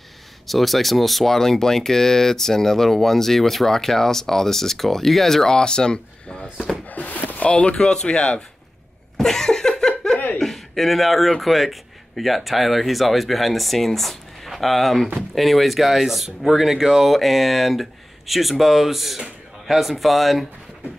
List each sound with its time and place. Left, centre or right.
0.5 s speech: centre; by 6.4 s left
6.9 s a sound: left
7.4 s speech: left
7.7 s speech: centre
9.1 s cough: centre
10.4 s speech: centre